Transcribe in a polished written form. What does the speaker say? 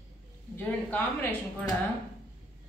చూడండి కాంబినేషన్ కూడా.